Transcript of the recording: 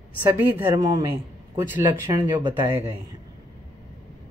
सभी धर्मों में कुछ लक्षण जो बताए गए हैं।